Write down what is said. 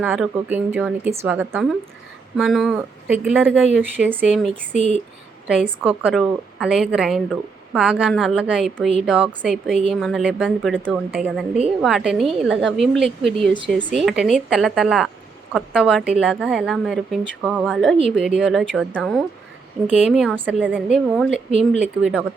నారు కుకింగ్ జోన్కి స్వాగతం. మనం రెగ్యులర్గా యూస్ చేసే mixie, rice cooker, అలాగే గ్రైండరు బాగా నల్లగా అయిపోయి డాగ్స్ అయిపోయి మనల్ని ఇబ్బంది పెడుతూ ఉంటాయి కదండి. వాటిని ఇలాగ Vim liquid use చేసి వాటిని తెల్ల తెల్ల కొత్త వాటిలాగా ఎలా మెరిపించుకోవాలో ఈ వీడియోలో చూద్దాము. ఇంకేమీ అవసరం లేదండి, only Vim liquid ఒక.